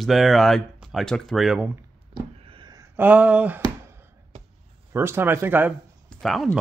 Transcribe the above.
There, I took 3 of them. First time I think I've found